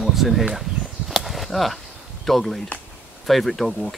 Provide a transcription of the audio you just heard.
What's in here? Ah, dog lead. Favourite dog walking.